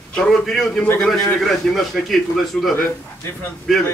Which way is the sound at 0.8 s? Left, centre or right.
Left.